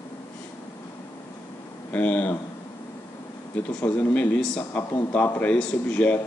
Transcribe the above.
Eu estou fazendo Melissa apontar para esse objeto.